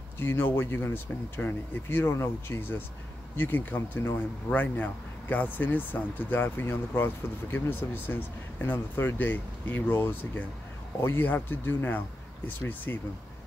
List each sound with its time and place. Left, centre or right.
0.2 s speech: left